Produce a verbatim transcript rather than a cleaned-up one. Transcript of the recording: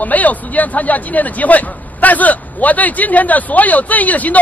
我没有时间参加今天的集会，但是我对今天的所有正义的行动。